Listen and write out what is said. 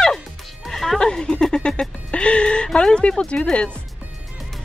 How do these people do this?